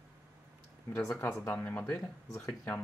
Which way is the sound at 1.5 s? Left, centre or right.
Left.